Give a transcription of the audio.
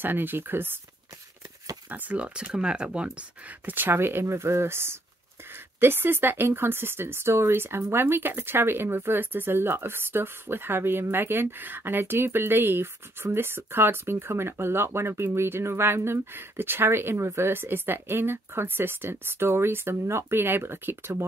Energy, because that's a lot to come out at once. The Chariot in reverse. This is their inconsistent stories, and when we get the Chariot in reverse, there's a lot of stuff with Harry and Meghan, and I do believe from this card's been coming up a lot when I've been reading around them. The Chariot in reverse is their inconsistent stories, them not being able to keep to one.